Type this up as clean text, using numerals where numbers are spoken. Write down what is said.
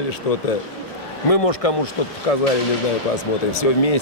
Что-то. Мы, может, кому-то что-то показали, не знаю, посмотрим. Все вместе.